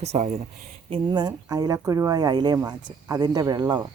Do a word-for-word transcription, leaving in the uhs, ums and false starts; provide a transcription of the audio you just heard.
സ്വാഗതം. ഇന്ന് അയിലക്കൊഴുവായി അയിലയും വാങ്ങിച്ച് അതിന്റെ വെള്ളമാണ്.